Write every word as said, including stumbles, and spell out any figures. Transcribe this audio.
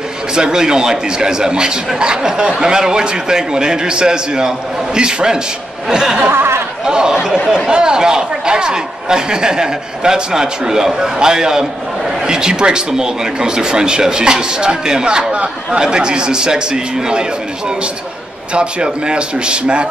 Because I really don't like these guys that much. No matter what you think and what Andrew says, you know, he's French. Oh, no, actually, that's not true though. I, um, he, he breaks the mold when it comes to French chefs. He's just too damn adorable. I think he's a sexy, you know how to finish that. Top Chef Master smack.